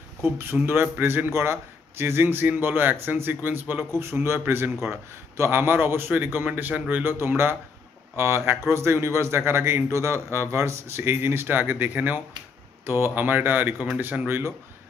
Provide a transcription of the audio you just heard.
খুব সুন্দরভাবে প্রেজেন্ট করা, চেজিং সিন বলো, অ্যাকশন সিকোয়েন্স বলো, খুব সুন্দরভাবে প্রেজেন্ট করা। তো আমার অবশ্যই রিকমেন্ডেশন রইল, তোমরা across the universe দেখার আগে into the verse এই জিনিসটা আগে দেখে নাও। তো আমার এটা রিকমেন্ডেশন রইল।